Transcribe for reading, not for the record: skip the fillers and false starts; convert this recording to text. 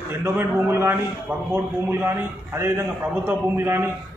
Endowment భూములు కానీ, వక్ఫ్ board భూములు కానీ, అదేవిధంగా ప్రభుత్వ భూములు కానీ.